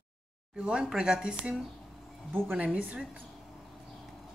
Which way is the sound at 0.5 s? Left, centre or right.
Right.